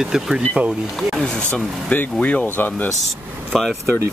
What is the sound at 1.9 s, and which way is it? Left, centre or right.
Speech, left.